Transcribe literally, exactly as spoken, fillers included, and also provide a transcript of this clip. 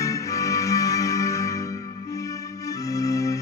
(no speech)